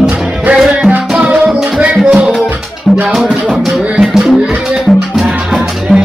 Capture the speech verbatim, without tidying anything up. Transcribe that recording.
Que vengan todos los rumberos, y ahora cuando vengo, yeah.